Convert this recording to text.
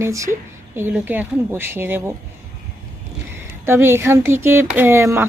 এনেছি, এগুলোকে এখন বসিয়ে দেব। তবে এখান থেকে।